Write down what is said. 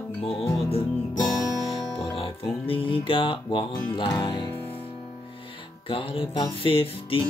More than one, but I've only got one life. Got about 50.